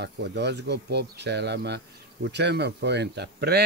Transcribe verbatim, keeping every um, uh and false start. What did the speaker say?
Odozgo po pčelama. U čemu je poenta? Pre